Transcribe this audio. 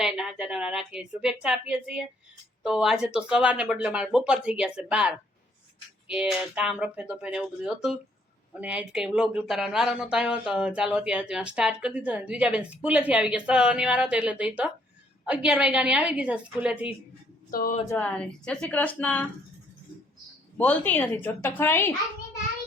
હાજર રાખીએ શુભેચ્છા આપીએ છીએ. તો આજે તો સવારને બદલે મારે બપોર થઈ ગયા છે 12, કે કામ રફે દફે ને એવું બધું હતું અને આજ કંઈ વ્લોગ ઉતારવાનો વારો નહોતો આવ્યો. તો ચાલો, અત્યારે સ્ટાર્ટ કરી દીધો. અને બીજા બેન સ્કૂલેથી આવી ગયા. શનિવાર હતો એટલે તો એ તો 11 વાગ્યાની આવી ગઈ છે સ્કૂલેથી. તો જો આ જય શ્રી કૃષ્ણ. બોલતી નથી, જોત તો ખરા ઈ.